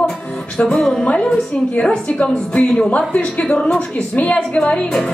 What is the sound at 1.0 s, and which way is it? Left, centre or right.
A woman's voice, left.